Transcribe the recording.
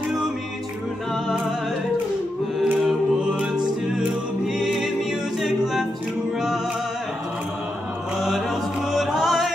To me tonight, there would still be music left to write. What else could I?